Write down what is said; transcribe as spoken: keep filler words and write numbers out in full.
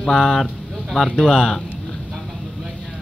Part part dua.